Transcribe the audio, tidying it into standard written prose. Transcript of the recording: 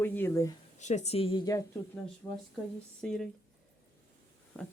Поїли. Ще ці їдять, тут наш Васька їсть сірий. А.